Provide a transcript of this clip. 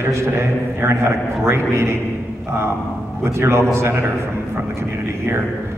Today, Aaron had a great meeting with your local senator from the community here.